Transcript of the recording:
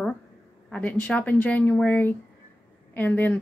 I didn't shop in January, and then